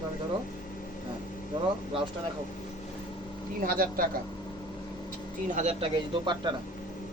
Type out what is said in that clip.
ধরো, হ্যাঁ ধরো, ব্লাউজটা দেখো, 3000 টাকা, 3000 টাকা। এই দোপাট্টাটা।